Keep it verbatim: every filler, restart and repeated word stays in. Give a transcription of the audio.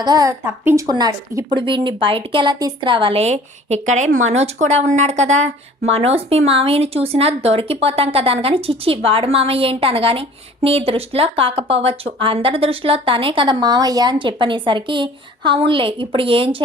తప్పించుకున్నాడు. ఇప్పుడు వీడిని బయటికి ఎలా తీసుకురావాలి? ఇక్కడే మనోజ్ కూడా ఉన్నాడు కదా, మనోజ్ మీ మామయ్యని చూసినా దొరికిపోతాం కదా అనగాని, చిచ్చి వాడు మామయ్య ఏంటి అనగాని, నీ దృష్టిలో కాకపోవచ్చు, అందరి దృష్టిలో తనే కదా మామయ్య అని చెప్పనేసరికి, అవునులే ఇప్పుడు ఏం.